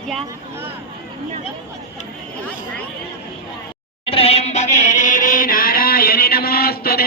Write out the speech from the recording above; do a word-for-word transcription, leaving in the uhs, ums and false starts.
త్రయంబకే దేవి నారాయణి నమోస్తుతే.